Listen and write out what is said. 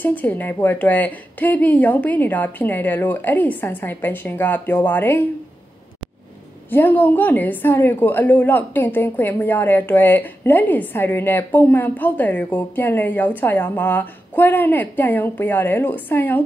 ချင့်ချိန်နိုင်ဖို့အတွက် ထေပြီးရောင်းပေးနေတာဖြစ်နိုင်တယ်လို့ အဲ့ဒီဆန်ဆိုင်ပိုင်ရှင်ကပြောပါတယ်။ ရန်ကုန်ကနေဆန်တွေကိုအလိုလောက်တင်သွင်းခွင့်မရတဲ့အတွက် လက်လီဆိုင်တွေနဲ့ပုံမှန်ဖောက်သည်တွေကိုပြန်လည်ရောင်းချရမှာ ခွဲတမ်းနဲ့ပြန်ရောင်းပေးရတယ်လို့ ဆန်ရောင်း